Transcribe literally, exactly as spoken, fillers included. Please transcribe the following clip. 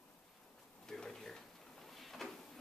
Be right here.